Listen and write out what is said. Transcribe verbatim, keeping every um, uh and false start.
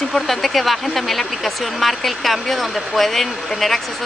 Es importante que bajen también la aplicación Marca el Cambio, donde pueden tener acceso.